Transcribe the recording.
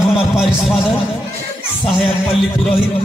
हमार पारिश फादर सहायक पल्ली पुरोहित।